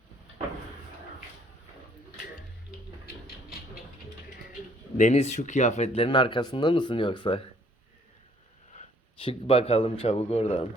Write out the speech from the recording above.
Deniz, şu kıyafetlerin arkasında mısın yoksa? Çık bakalım çabuk oradan.